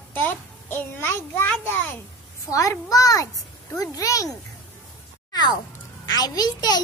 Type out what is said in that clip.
Water in my garden for birds to drink. Now I will tell